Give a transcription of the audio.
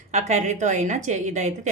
ఆ కర్రీతో అయినా ఇదైతే.